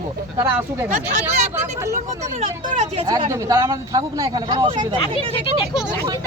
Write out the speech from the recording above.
তারা আসুক এখানে। একদমই, তারা আমাদের থাকুক না এখানে, কোনো অসুবিধা নেই।